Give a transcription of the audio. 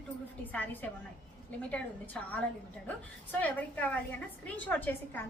250 శారీస్ ఏ ఉన్నాయి, లిమిటెడ్ ఉంది, చాలా లిమిటెడ్. సో ఎవరికి కావాలి అన్న స్క్రీన్ షాట్ చేసి.